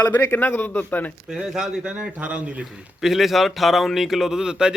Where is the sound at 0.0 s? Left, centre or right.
Left.